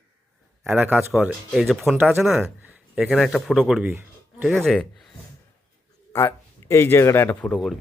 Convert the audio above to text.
একটা কাজ কর, এই যে ফোনটা আছে না, এখানে একটা ফুটো করবি, ঠিক আছে? আর এই জায়গাটা একটা ফুটো করবি।